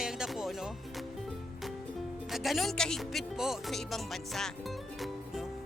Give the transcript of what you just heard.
Sayang na po, no? Na ganun kahigpit po sa ibang bansa. No?